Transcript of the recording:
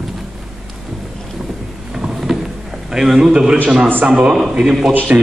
А именно да връча на ансамбъла един почетен